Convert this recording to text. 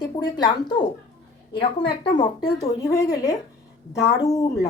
পুড়ে ক্লান্ত, এরকম একটা মকটেল তৈরি হয়ে গেলে দারুণ।